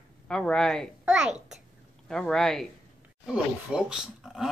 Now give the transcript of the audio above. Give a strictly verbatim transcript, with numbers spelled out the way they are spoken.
All right. Right. All right. Hello, folks.